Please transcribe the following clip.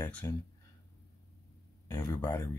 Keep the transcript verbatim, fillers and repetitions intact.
Jackson. Everybody.